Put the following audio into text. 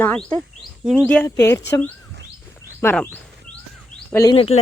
நாட்டு இந்தியா பேர்ச்சம் மரம். வெளிநாட்டில்.